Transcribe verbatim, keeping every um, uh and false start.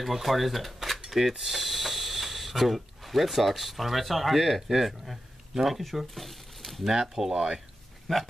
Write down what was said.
What card is it? It's the Red Sox. On the Red Sox? Right. Yeah, yeah. Sure, yeah. No. Making sure. Napoli.